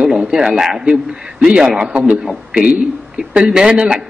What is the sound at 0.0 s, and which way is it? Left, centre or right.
A man's voice, centre.